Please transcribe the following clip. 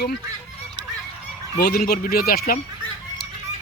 বহুদিন পর ভিডিওতে আসলাম।